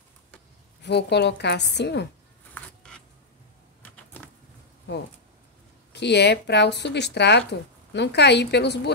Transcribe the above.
Vou colocar assim, ó. Ó, que é para o substrato não cair pelos buracos.